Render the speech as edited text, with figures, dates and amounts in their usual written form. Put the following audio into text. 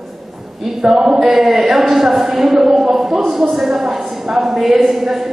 Então, é um desafio que eu convoco todos vocês a participar mesmo.